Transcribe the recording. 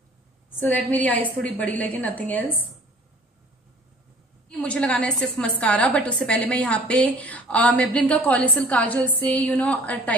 So that मेरी eyes थोड़ी बड़ी लगे, नथिंग एल्स। मुझे लगाना है सिर्फ मस्कारा, बट उससे पहले मैं यहाँ पे मेबलिन का कॉलिसल काजल से you know.